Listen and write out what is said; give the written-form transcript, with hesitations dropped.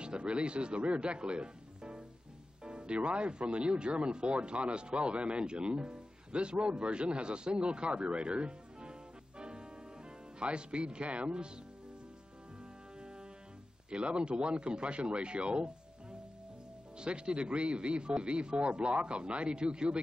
That releases the rear deck lid. Derived from the new German Ford Taunus 12M engine, this road version has a single carburetor, high-speed cams, 11-to-1 compression ratio, 60-degree V4 block of 92 cubic.